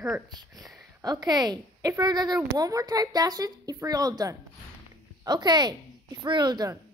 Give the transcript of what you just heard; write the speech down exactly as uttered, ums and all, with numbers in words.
Hurts. Okay, if you're another one more time, that's it. If you're all done. Okay, if you're all done.